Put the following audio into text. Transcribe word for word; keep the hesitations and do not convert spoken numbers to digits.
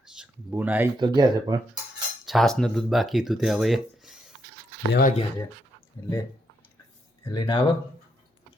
બુન આવી તો ગયા છે, પણ છાશ ને દૂધ બાકી હતું તે હવે લેવા ગયા છે, એટલે લઈને આવો.